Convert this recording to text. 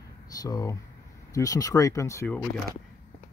So do some scraping, see what we got.